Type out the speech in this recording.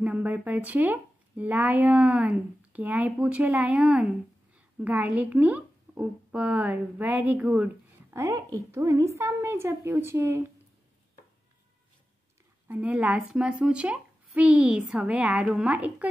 Number પર છે lion. ક્યાં આપ્યું છે લાયન? ગાર્લિકની ઉપર. Very good. અરે, એ તો એની સામે જ આપ્યું છે. અને લાસ્ટમાં શું છે? ફિશ. હવે આ રોમાં એક.